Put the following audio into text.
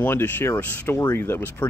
Wanted to share a story that was pretty